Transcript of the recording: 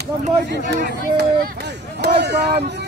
Lamai 26, Maipam.